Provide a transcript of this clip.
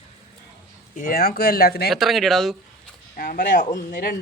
ഇതിനെ നമുക്ക് എല്ലാത്തിനെയും. എത്ര കിട്ടിയടാ അത്? ഞാൻ പറയാം, 1 2.